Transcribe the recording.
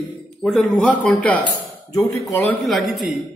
ଗୋଟେ ଲୁହା କଣ୍ଟା ଯୋଉଠି କଳଙ୍କି ଲାଗିଛି।